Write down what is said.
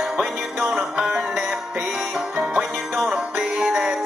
When you gonna earn that pay? When you gonna play that?